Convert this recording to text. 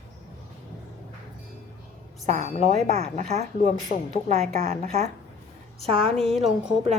300 บาทนะคะ รวมส่งทุกรายการนะคะ เช้านี้ลงครบแล้ว